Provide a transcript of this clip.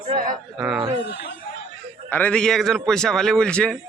হ্যাঁ, আর এদিকে একজন পয়সা ভালো বলছে।